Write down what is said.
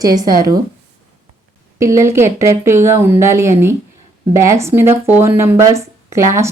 చేశారు. పిల్లలకి అట్రాక్టివ్గా ఉండాలి అని బ్యాగ్స్ మీద phone numbers, class.